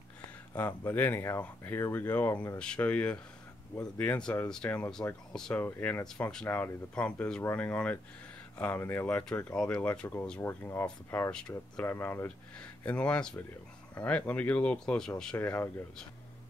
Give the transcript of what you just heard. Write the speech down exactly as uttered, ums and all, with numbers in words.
Uh, but anyhow, here we go. I'm gonna show you what the inside of the stand looks like also and its functionality. The pump is running on it, um, and the electric, all the electrical is working off the power strip that I mounted in the last video. All right, let me get a little closer. I'll show you how it goes.